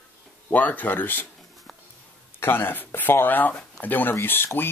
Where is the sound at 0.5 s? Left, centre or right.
Left.